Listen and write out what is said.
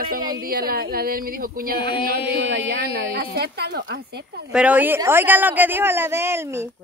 Un día la Delmi dijo, cuñada, no, digo Dayana. Dijo. Acéptalo, acéptalo. Pero oigan lo que dijo la Delmi.